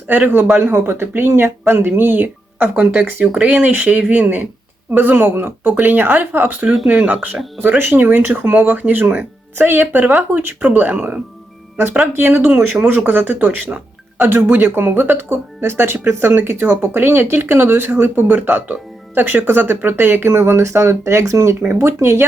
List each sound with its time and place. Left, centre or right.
0.1 s speech: right
0.5 s speech: right
9.6 s speech: right
10.6 s speech: right
12.1 s speech: right
14.3 s speech: right